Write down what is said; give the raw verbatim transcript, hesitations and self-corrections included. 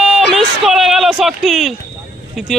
Miss করে গেল শটটি। তৃতীয়।